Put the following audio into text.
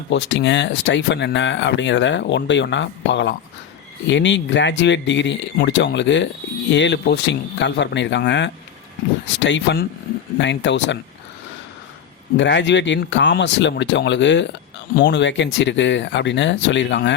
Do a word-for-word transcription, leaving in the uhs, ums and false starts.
Posting stipend என்ன அப்படிங்கிறத one by ஒன்னாக பார்க்கலாம். Any graduate degree முடித்தவங்களுக்கு ஏழு posting call for பண்ணியிருக்காங்க. Stipend nine thousand. Graduate in காமர்ஸில் முடித்தவங்களுக்கு மூணு வேக்கன்சி இருக்குது அப்படின்னு சொல்லியிருக்காங்க.